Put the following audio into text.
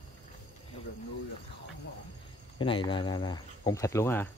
Vô rừng nuôi rừng thỏ không ổn. Cái này là cọng thịt luôn à.